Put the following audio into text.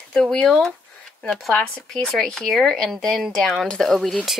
The wheel and the plastic piece right here, and then down to the OBD2